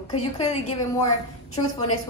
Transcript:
Because you clearly giving more truthfulness.